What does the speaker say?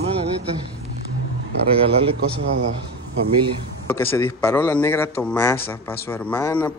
La neta, a regalarle cosas a la familia. Lo que se disparó la negra Tomasa para su hermana.